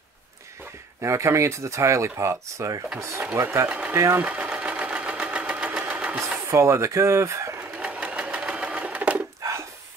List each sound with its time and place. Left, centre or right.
1.0 s speech: right
3.6 s speech: centre
3.9 s speech: right
4.2 s sewing machine: centre
6.5 s speech: right
7.9 s sewing machine: centre
9.4 s a sound: right